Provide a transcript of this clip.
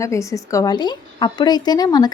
వేసేసుకోవాలి. అప్పుడైతేనే మనకు.